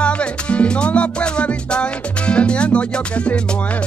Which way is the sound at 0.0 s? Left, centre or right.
Left.